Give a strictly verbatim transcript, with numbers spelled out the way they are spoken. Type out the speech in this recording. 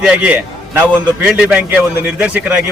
ರೀತಿಯಾಗಿ ನಾವು ಒಂದು P L D ಬ್ಯಾಂಕ್ಗೆ ಒಂದು ನಿರ್ದೇಶಕರಾಗಿ.